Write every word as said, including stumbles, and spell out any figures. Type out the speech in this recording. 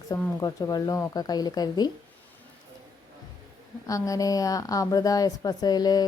കുറച്ച് വെള്ളവും ഒക്കെ കയ്യിൽ കരുതി. അങ്ങനെ അമൃത എക്സ്പ്രസ്സിൽ.